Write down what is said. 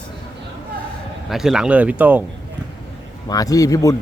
นายขึ้นหลังเลยพี่โต้ง มาที่พี่บุญ